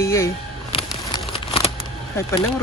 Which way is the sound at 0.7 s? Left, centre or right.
Centre.